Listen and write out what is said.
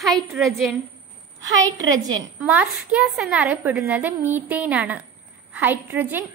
Hydrogen. Hydrogen Marsh gas എന്നറിയപ്പെടുന്നത് methane ആണ്. Hydrogen.